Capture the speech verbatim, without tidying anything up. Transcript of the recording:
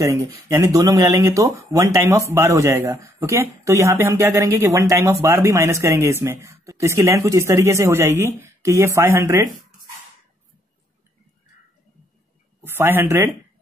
करेंगे, यानी दोनों मिला लेंगे तो one time of बार हो जाएगा। ओके, तो यहाँ पे हम क्या करेंगे कि one time of बार भी माइनस करेंगे इसमें, तो इसकी लेंथ कुछ इस तरीके से हो जाएगी कि ये five hundred five hundred.